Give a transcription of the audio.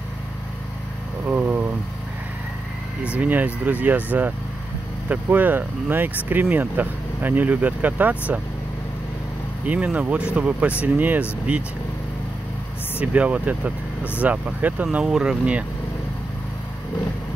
Извиняюсь, друзья, за такое. На экскрементах они любят кататься. Именно вот чтобы посильнее сбить с себя вот этот запах. Это на уровне.